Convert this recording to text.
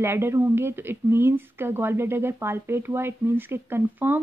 Bladder होंगे तो it means का गॉल ब्लैडर अगर पाल्पेट हुआ, it means के कंफर्म।